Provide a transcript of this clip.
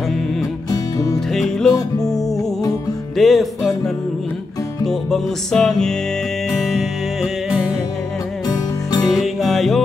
Tul thei lo pu Dev Anand to bang sange e ngayo.